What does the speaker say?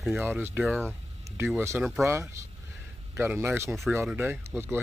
Y'all, this Daryl, DWest Enterprise. Got a nice one for y'all today. Let's go